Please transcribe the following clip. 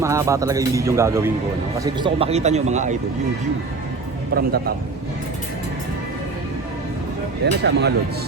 Mahaba talaga yung video yung gagawin ko, no? Kasi gusto ko makita nyo, mga idol, yung view from the top. Ayan na siya, mga lods.